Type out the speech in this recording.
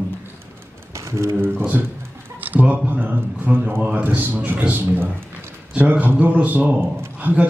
그것에 부합하는 그런 영화가 됐으면 좋겠습니다. 제가 감독으로서 한 가지.